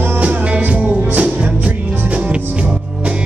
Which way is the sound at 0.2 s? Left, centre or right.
Right.